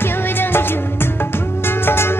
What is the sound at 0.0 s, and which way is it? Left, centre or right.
Music, left.